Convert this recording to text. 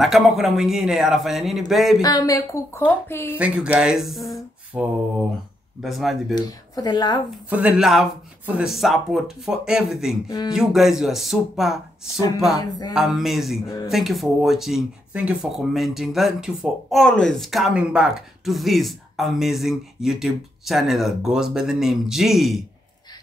Na kama kuna mwingine anafanya nini, baby? Amekukopi. Thank you guys for, ndasemaje, babe? For the love. For the love, for the support, for everything. You guys, you are super, super amazing. Amazing. Thank you for watching. Thank you for commenting. Thank you for always coming back to this amazing YouTube channel that goes by the name G.